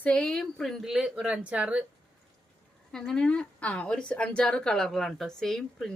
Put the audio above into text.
Same പ്രിന്റിൽ ഒരു അഞ്ചാറ്, എങ്ങനെയാണ്, ഒരു അഞ്ചാറ് കളറിലാണ് കേട്ടോ സെയിം പ്രിന്റ്.